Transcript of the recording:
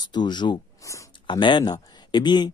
Toujou. Amèn. Ebyen.